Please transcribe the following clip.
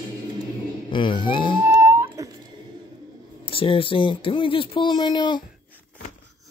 Mm-hmm. Seriously? Didn't we just pull him right now?